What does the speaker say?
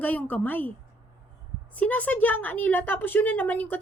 Yung kamay. Sinasadya nga nila, tapos yun na naman yung.